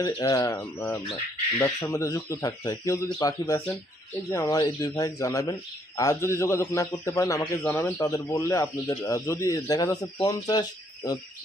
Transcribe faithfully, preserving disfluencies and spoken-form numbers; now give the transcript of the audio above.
আহ, আহ, ব্যবসার মধ্যে যুক্ত থাকতে হয়। কেউ যদি পাখি বেচেন, এই যে আমার এই দুই ভাই জানাবেন। আর যদি যোগাযোগ না করতে পারেন আমাকে জানাবেন, তাদের বললে আপনাদের আহ, যদি দেখা যাচ্ছে পঞ্চাশ।